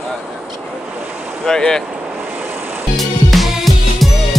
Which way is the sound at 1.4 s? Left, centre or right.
Centre.